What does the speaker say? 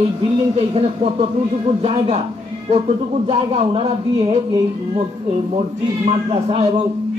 এই বিল্ডিংটা এখানে কতটুকু জায়গা ওনারা দিয়ে এই মসজিদ, মাদ্রাসা এবং